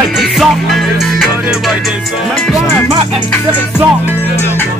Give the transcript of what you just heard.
Même quand ma intéressant.